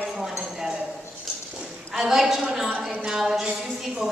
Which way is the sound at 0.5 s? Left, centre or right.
Centre.